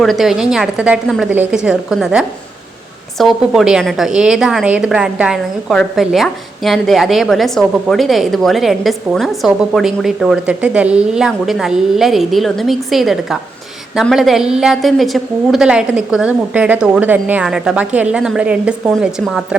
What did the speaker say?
കൊടുത്തു കഴിഞ്ഞാൽ ഇനി അടുത്തതായിട്ട് നമ്മളിതിലേക്ക് ചേർക്കുന്നത് സോപ്പ് പൊടിയാണ് കേട്ടോ. ഏത് ബ്രാൻഡാണെങ്കിലും കുഴപ്പമില്ല. ഞാനിത് അതേപോലെ സോപ്പ് പൊടി ഇതുപോലെ 2 സ്പൂണ് സോപ്പ് പൊടിയും കൂടി ഇട്ട് കൊടുത്തിട്ട് ഇതെല്ലാം കൂടി നല്ല രീതിയിലൊന്ന് മിക്സ് ചെയ്തെടുക്കാം. നമ്മളിത് എല്ലാത്തിനും വെച്ച് കൂടുതലായിട്ട് നിൽക്കുന്നത് മുട്ടയുടെ തോട് തന്നെയാണ് കേട്ടോ. ബാക്കിയെല്ലാം നമ്മൾ 2 സ്പൂൺ വെച്ച് മാത്രമേ.